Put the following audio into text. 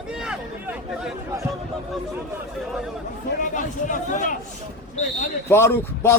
Faruk bas.